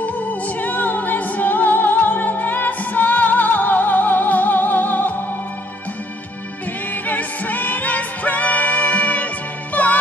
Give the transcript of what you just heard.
Tune is all that song. Bittersweet and strange.